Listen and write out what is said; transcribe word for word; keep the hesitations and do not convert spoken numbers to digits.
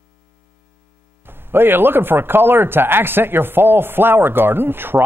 Well, you're looking for a color to accent your fall flower garden. Try.